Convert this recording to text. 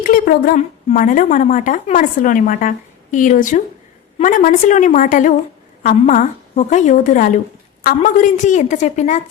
Weekly programme మనలో మన మాట, మనసులోని మాట. ఈరోజు మన మనసులోని మాటలు అమ్మ ఒక యోధురాలు. అమ్మ గురించి ఎంత చెప్పినా